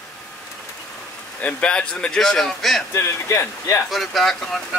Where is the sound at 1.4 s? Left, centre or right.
Centre.